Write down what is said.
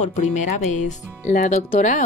Por primera vez. La doctora.